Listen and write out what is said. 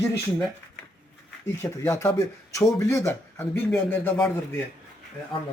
Girişinde ilk etap. Ya tabii çoğu biliyor da hani bilmeyenler de vardır diye anladım.